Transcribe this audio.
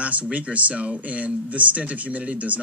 Last week or so, and the stint of humidity does not.